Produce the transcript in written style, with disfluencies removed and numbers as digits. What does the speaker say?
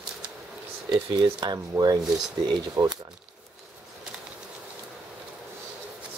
If he is, I'm wearing this, the Age of Ultron.